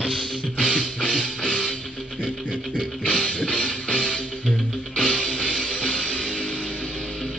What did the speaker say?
(no speech)